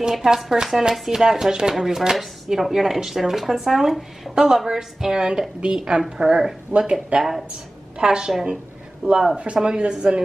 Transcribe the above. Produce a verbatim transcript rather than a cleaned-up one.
A past person, I see that. Judgment in reverse. You don't, you're not interested in reconciling. The Lovers and the Emperor. Look at that. Passion, love. For some of you, this is a new